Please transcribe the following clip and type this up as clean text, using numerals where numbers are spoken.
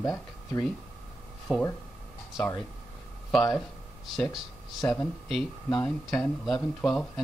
Back. 3, 4, sorry, 5, 6, 7, 8, 9, 10, 11, 12, and